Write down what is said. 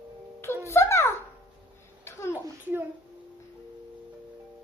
Tutsana. Tamam. Tutuyorum.